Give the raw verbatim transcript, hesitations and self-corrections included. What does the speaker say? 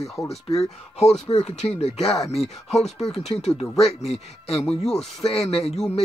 Holy Spirit. Holy Spirit, continue to guide me. Holy Spirit, continue to direct me. And when you are saying that and you make